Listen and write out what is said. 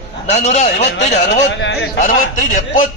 455, 60, 65, 70.